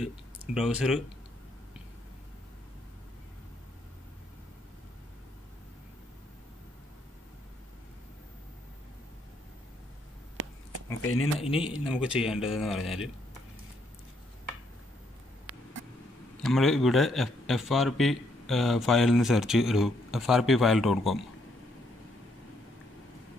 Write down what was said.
Browser okay, ഇനി നമുക്ക് ചെയ്യേണ്ടതെന്ന് പറഞ്ഞാൽ നമ്മൾ ഇവിടെ FRP ഫയലിൽ നിന്ന് സെർച്ച് ഒരു frpfile.com.